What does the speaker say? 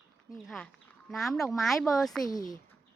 นี่ค่ะ น้ำดอกไม้เบอร์ 4